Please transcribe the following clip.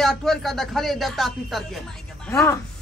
तोड़ के देखलियै देवता पितर के। हाँ।